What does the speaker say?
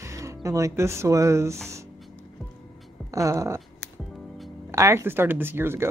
And like this was, I actually started this years ago.